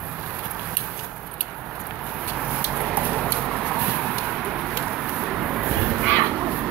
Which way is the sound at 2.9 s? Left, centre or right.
Right.